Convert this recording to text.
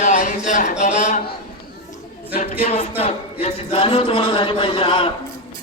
आईच्या हाताला झटके बसतात याची जाणीव तुम्हाला झाली पाहिजे. हा.